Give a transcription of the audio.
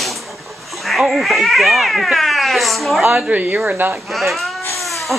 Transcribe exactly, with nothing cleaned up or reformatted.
Oh my God. Audrey, you were not kidding.